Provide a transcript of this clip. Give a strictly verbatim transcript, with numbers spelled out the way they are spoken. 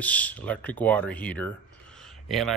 Electric water heater, and I